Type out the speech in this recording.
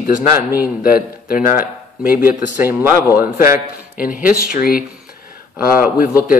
Does not mean that they're not maybe at the same level. In fact, in history, we've looked at